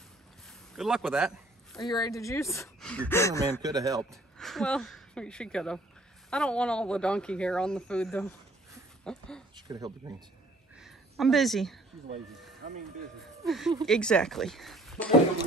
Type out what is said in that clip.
Good luck with that. Are you ready to juice? Your cameraman could have helped. Well, she could have. I don't want all the donkey hair on the food though. She could have helped the greens. I'm busy. She's lazy. I mean busy. Exactly.